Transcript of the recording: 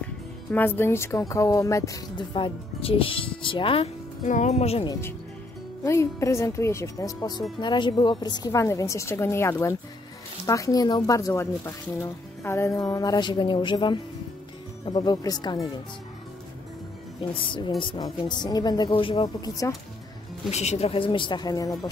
Ma z doniczką koło 1,20 m. No, może mieć. No i prezentuje się w ten sposób. Na razie był opryskiwany, więc jeszcze go nie jadłem. Pachnie, no bardzo ładnie pachnie, no. Ale no na razie go nie używam, no bo był pryskany, więc nie będę go używał póki co. Musi się trochę zmyć ta chemia, no bo